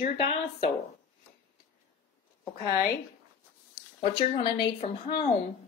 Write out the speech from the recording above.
Your dinosaur. Okay? What you're going to need from home